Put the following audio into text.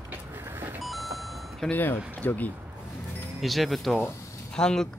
편의점 여기. 이제부터 한국.